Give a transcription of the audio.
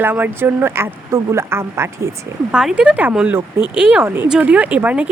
আমার জন্য এতগুলো আম পাঠিয়েছে। বাড়িতে তো তেমন লোক নেই, এই অনেক। যদিও এবার নাকি।